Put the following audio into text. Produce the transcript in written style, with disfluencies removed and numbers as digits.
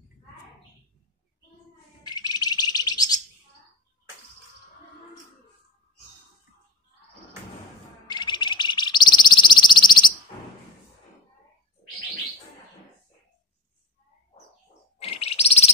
(no speech)